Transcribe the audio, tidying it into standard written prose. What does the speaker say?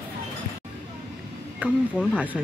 金鳳牌順。